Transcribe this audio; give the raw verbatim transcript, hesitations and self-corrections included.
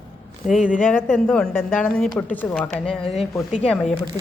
ഇത് ഇതിനകത്ത് എന്തോ ഉണ്ട്, എന്താണെന്ന് ഇനി പൊട്ടിച്ച് നോക്കാം. ഇനി പൊട്ടിക്കാൻ വയ്യ, പൊട്ടി.